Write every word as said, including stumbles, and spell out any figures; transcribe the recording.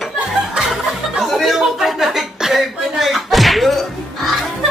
Asan na yung tubig? Babe, tubig!